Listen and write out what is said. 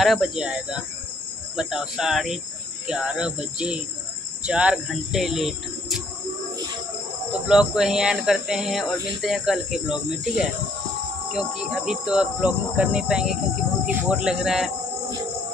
बजे आएगा। बताओ, 11:30 बजे, 4 घंटे लेट। तो ब्लॉग को यहीं एंड करते हैं और मिलते हैं कल के ब्लॉग में, ठीक है? क्योंकि अभी तो अब ब्लॉगिंग कर नहीं पाएंगे क्योंकि बहुत ही बोर लग रहा है।